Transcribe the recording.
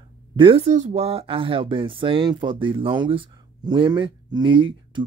This is why I have been saying for the longest, women need to